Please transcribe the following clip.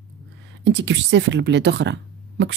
انت كيف تسافر لبلاد أخرى.